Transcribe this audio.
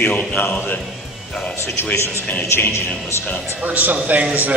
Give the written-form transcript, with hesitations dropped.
Field now that situation is kind of changing in Wisconsin. I've heard some things.